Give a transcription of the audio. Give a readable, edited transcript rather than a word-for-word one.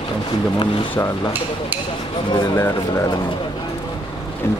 Counting the money, inshallah. Alhamdulillah Rabbil Alamin. In.